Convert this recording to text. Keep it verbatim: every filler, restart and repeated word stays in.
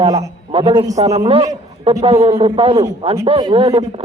మొదటి స్థానంలో డెబ్బై వేల రూపాయలు అంటే ఏడు.